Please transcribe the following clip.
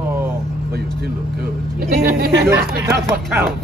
Oh, but you still look good. That's what counts.